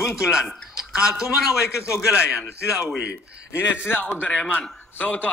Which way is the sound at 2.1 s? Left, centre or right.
Centre.